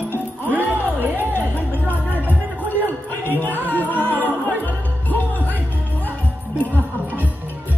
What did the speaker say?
โอ้ย ให้มันรอดได้ไปแม้แต่คนเดียว ไม่ดีนะ เข้ามา